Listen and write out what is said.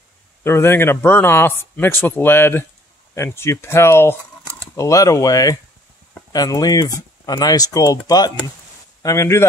That we're then going to burn off, mix with lead, and cupel the lead away and leave a nice gold button. And I'm going to do that.